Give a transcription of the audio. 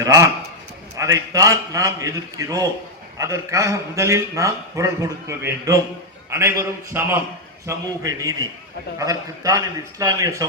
அதைத்தான் நாம் எதிர்க்கிறோம். அதற்காக முதலில் நாம் குரல் கொடுக்க வேண்டும். அனைவரும் சமம், சமூக நீதி. அதற்குத்தான் இந்த இஸ்லாமிய.